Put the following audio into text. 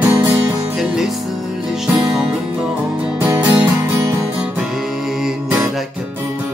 Quel est ce léger tremblement? Baignade à Cabourg.